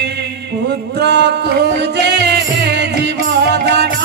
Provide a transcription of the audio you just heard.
ପୁତ୍ରକୁ ଯେ ଜୀବଦାନ।